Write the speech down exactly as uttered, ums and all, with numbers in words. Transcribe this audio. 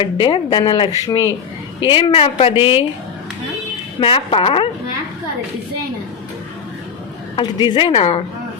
Birthday Dhanalakshmi. ఏం map అది? మ్యాపా? Map కాదు, డిజైన్. అది డిజైనా?